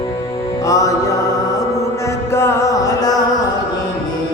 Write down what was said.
ஆயா உனக்காலாயினே.